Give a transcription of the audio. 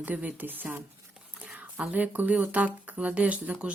Дивитися. Але коли отак кладеш за кожен.